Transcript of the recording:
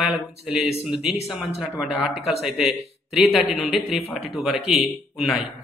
గురించి తెలియజేస్తుంది. దీనికి సంబంధించినటువంటి ఆర్టికల్స్ అయితే 330 నుండి 342 వరకు ఉన్నాయి.